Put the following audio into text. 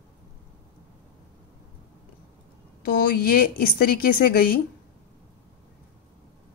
तो ये इस तरीके से गई।